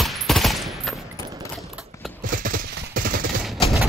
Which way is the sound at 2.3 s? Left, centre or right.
Right.